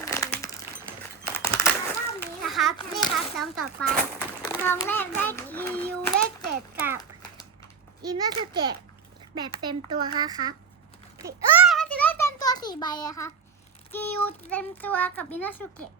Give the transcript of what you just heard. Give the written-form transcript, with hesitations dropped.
รอบนี้นะครับ นี่ครับซองต่อไป ซองแรกได้กิยูเลข7กับ อินโนสุเกะ แบบเต็มตัวค่ะครับ เอ้ยจะได้เต็มตัวสี่ใบอะค่ะ กิยูเต็มตัวกับอินโนสุเกะ